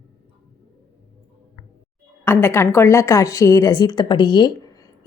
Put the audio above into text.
அந்த கண்கொள்ளா காட்சியை ரசித்தபடியே.